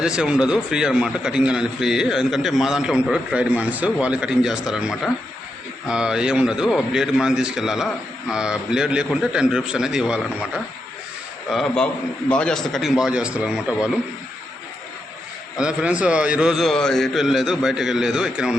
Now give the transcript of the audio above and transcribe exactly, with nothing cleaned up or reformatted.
Charges ఏమి ఉండదు, free అనమాట. కటింగ్ అనేది ఫ్రీ, ఎందుకంటే మా దాంట్లో ఉంటారు ట్రేడ్ మ్యాన్స్, వాళ్ళు కటింగ్ చేస్తారనమాట. ఏముండదు. బ్లేడ్ మనం తీసుకెళ్ళాలా, బ్లేడ్ లేకుంటే టెన్ రూపీస్ అనేది ఇవ్వాలన్నమాట. బాగా బాగా చేస్తారు, కటింగ్ బాగా చేస్తారు అనమాట వాళ్ళు. అదే ఫ్రెండ్స్, ఈరోజు ఎటు వెళ్ళలేదు, బయటకు వెళ్ళలేదు, ఇక్కడే.